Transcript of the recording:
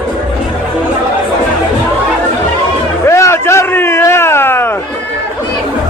Yeah, Charlie, yeah.